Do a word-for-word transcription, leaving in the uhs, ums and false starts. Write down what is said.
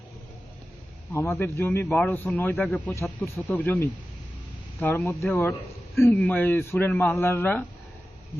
আমাদের জমি বারোশো নয় দাগে পঁচাত্তর শতক জমি, তার মধ্যে ওর এই সুরেন মাহালাররা।